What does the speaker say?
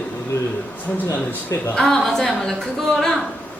상징하는 시계다. 아, 맞아요, 맞아요. 그거랑.